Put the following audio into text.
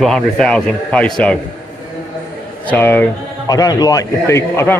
100,000 peso. So I don't like the big, I don't